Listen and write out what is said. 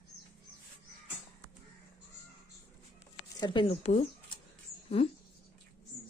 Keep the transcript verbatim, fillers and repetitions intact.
సరిపోయింది ఉప్పు. ఉం?